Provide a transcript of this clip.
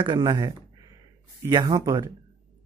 करना है, यहाँ पर।